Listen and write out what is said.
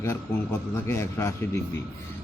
কোণ কত থাকে? 180 ডিগ্রি।